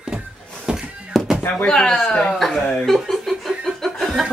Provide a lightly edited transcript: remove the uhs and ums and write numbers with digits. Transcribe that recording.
Can't wait for the stanky leg.